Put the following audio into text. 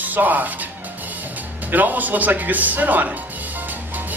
Soft. It almost looks like you could sit on it.